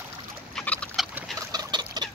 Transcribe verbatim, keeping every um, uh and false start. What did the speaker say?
(no speech)